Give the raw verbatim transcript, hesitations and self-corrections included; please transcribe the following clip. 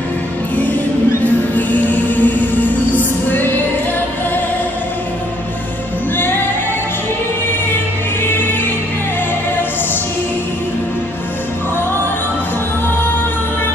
In the fields where they lay keeping their sheep on a